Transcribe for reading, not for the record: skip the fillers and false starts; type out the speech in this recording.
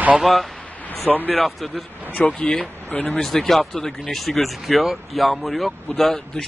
Hava son bir haftadır çok iyi. Önümüzdeki hafta da güneşli gözüküyor. Yağmur yok. Bu da dış